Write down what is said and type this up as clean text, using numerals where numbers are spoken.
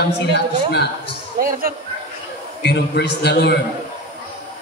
Sila kusna. Pero praise the Lord.